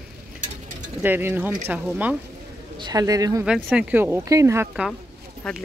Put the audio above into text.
دايرينهم حتى هما. شحال دايرينهم؟ 25 اورو. كاين هكا. هاد.